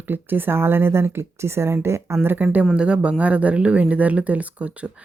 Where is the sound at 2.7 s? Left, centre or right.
Centre.